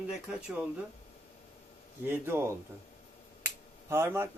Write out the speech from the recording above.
Kaç oldu? 7 oldu. Parmaklar.